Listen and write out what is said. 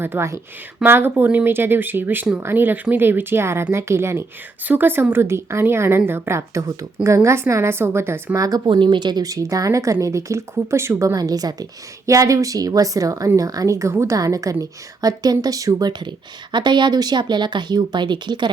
महत्त्व आहे. माघ पौर्णिमेच्या दिवशी विष्णू आणि लक्ष्मी देवीची आराधना केल्याने सुख, समृद्धी आणि आनंद प्राप्त होतो. गंगा स्नानासोबतच माघ पौर्णिमेच्या दिवशी दान करणे देखील खूप शुभ मानले जाते. या दिवशी वस्त्र, अन्न आणि गहू दान करणे अत्यंत शुभ ठरेल. आता या दिवशी आपल्याला काही उपाय देखील करायचे.